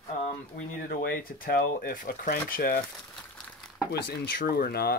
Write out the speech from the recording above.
We needed a way to tell if a crankshaft was in true or not.